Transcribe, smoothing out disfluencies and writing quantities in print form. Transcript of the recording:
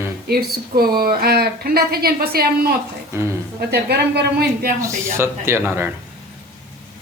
એ આ ઠંડા થઈ જાય ને પછી આમ ન થાય. અત્યારે ગરમ ગરમ હોય ને ત્યાં સુધી જ આમ થાય. સત્યનારાયણ.